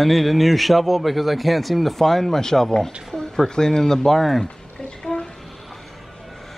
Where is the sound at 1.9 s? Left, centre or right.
Centre.